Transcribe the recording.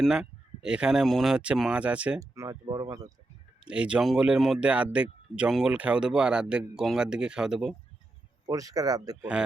না, এখানে মনে হচ্ছে মাছ আছে। মাছ, বড় মাছ আছে। এই জঙ্গলের মধ্যে অর্ধেক জঙ্গল খাওয়া দেবো আর অর্ধেক গঙ্গার দিকে খাওয়া দেবো। পরিষ্কার অর্ধেক। হ্যাঁ।